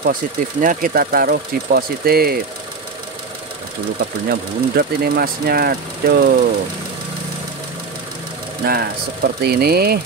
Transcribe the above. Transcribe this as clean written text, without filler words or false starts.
Positifnya kita taruh di positif. Dulu kabelnya bundet ini masnya. Tuh. Nah, seperti ini.